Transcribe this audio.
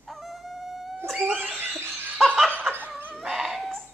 Max.